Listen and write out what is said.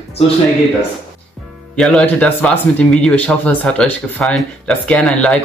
So schnell geht das. Ja Leute, das war's mit dem Video. Ich hoffe, es hat euch gefallen. Lasst gerne ein Like.